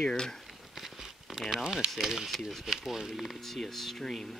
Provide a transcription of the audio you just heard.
Here, and honestly I didn't see this before, but you could see a stream.